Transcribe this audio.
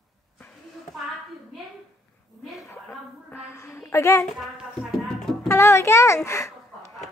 Again. Hello again.